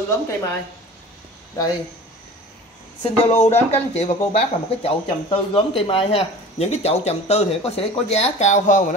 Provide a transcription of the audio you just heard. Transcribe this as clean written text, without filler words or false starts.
Gốm cây mai. Đây, xin giao lưu đến các anh chị và cô bác là một cái chậu trầm tư gốm cây mai ha. Những cái chậu trầm tư thì nó sẽ có giá cao hơn mà.